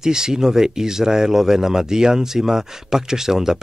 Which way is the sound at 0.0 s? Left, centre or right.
Centre.